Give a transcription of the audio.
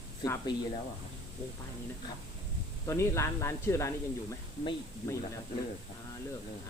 10 ปีแล้วอะครับ โอ้ป้ายนี้นะครับ ตอนนี้ร้านชื่อร้านนี้ยังอยู่ไหม ไม่อยู่แล้วครับเลิกครับ เลิก เลิก